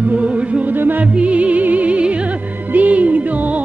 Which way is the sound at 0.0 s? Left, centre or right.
Right.